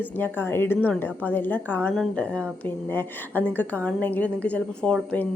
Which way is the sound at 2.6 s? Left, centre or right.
Left.